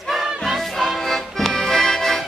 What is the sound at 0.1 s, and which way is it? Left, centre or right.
Music, centre.